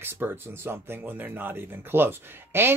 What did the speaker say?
Experts in something when they're not even close.